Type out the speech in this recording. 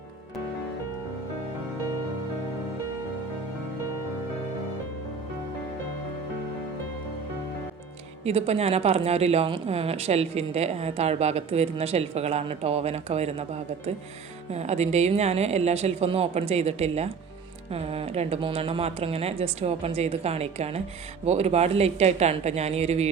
ഇതിപ്പോൾ ഞാൻ പറഞ്ഞ ഒരു ലോങ് ഷെൽഫിന്റെ താഴ്ഭാഗത്ത് വരുന്ന ഷെൽഫുകളാണ് കേട്ടോ, ഓവനൊക്കെ വരുന്ന ഭാഗത്ത്. അതിന്റെയും ഞാൻ എല്ലാ ഷെൽഫൊന്നും ഓപ്പൺ ചെയ്തിട്ടില്ല, 2-3 എണ്ണം മാത്രം ഇങ്ങനെ ജസ്റ്റ് ഓപ്പൺ ചെയ്ത് കാണിക്കുകയാണ്. അപ്പോൾ ഒരുപാട് ലേറ്റായിട്ടാണ് കേട്ടോ ഞാൻ ഈ ഒരു